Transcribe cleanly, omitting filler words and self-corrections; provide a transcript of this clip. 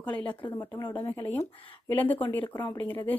இழக்கிறது மட்டுமல்ல, உடைமைகளையும் இழந்து கொண்டிருக்கிறோம் அப்படிங்கிறது.